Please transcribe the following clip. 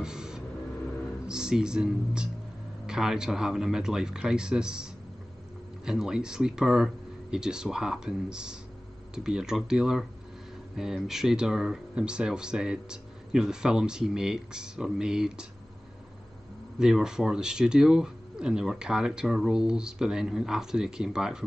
Seasoned character having a midlife crisis. In Light Sleeper, he just so happens to be a drug dealer. Schrader himself said, you know, the films he makes or made, they were for the studio and they were character roles, but then after he came back from